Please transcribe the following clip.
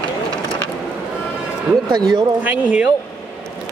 Nguyễn Thành Hiếu đâu? Thanh Hiếu.